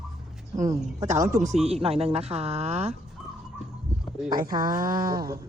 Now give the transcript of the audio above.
พ่อจ๋าต้องจุ่มสีอีกหน่อยหนึ่งนะคะ ไปค่ะ